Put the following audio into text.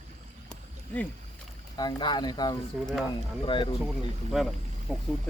นี่ทางด้านในทาง ศูนย์ มองไรรุ่น แม่น60